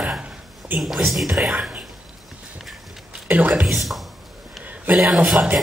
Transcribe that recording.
In questi 3 anni. E lo capisco. Me le hanno fatte.